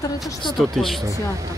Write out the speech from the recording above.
100 тысяч сом. Театр.